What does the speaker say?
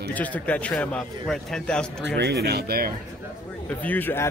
We just took that tram up. We're at 10,300 feet. Raining out there. The views are out.